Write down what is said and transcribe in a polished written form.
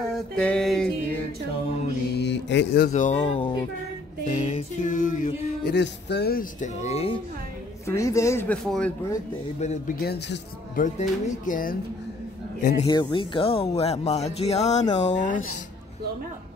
Birthday, dear Tony. 8 years old. Birthday to you. It is Thursday, 3 days before his birthday, but it begins his birthday weekend. And here we go. We're at Maggiano's. Blow 'em out.